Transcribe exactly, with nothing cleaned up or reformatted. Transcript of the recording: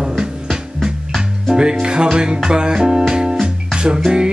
Be coming back to me.